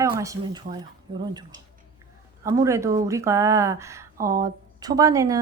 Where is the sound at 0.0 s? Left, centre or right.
Centre.